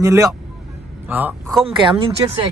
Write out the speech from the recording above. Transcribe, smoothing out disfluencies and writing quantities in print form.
Nhiên liệu. Đó, không kém những chiếc xe.